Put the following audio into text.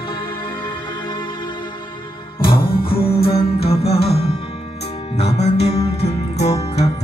억울한가 봐. 나만 힘든 것 같아.